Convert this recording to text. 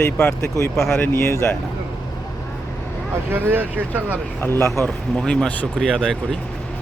এই পাহাড় থেকে ওই পাহাড়ে নিয়েও যায় না। Aşağıya şeytan karışır. আল্লাহর মহিমা শুকরিয়া আদায় করি।